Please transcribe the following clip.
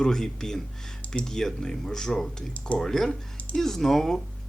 Другий пін під'єднуємо жовтий колір і знову.